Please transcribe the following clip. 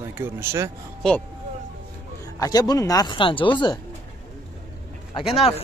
Ko'rinishi. Xo'p. Aka, buni narxi qancha o'zi? Aka, narxi?